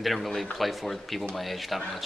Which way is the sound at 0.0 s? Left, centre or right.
Centre.